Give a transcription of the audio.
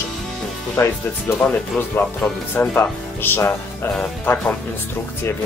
Więc tutaj zdecydowany plus dla producenta, że taką instrukcję.